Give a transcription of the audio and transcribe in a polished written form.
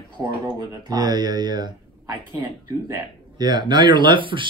Pour it over the top. Yeah. I can't do that. Yeah, now your left